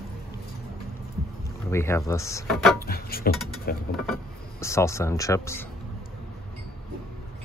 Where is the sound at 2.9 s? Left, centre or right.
Left.